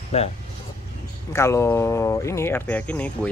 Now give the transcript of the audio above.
Nah, kalau ini RTX ini gue